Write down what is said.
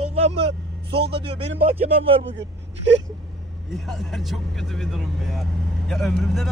Soldan mı? Solda diyor. Benim mahkemem var bugün. Birader çok kötü bir durum bu ya. Ya ömrümde ben